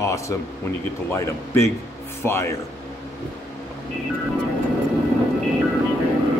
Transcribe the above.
Awesome when you get to light a big fire.